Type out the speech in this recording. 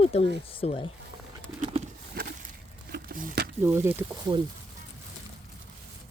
ตรงนี้สวย ดูสิทุกคน